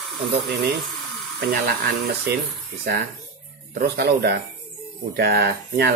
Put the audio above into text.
Untuk ini penyalaan mesin bisa. Terus kalau udah nyala.